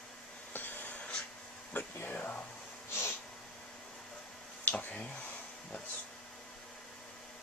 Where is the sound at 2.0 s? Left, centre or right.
Left.